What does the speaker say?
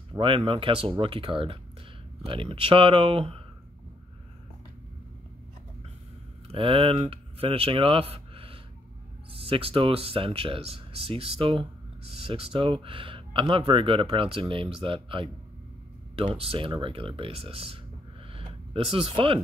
Ryan Mountcastle rookie card. Manny Machado. And finishing it off, Sixto Sanchez. Sixto? Sixto? I'm not very good at pronouncing names that I don't say on a regular basis. This is fun.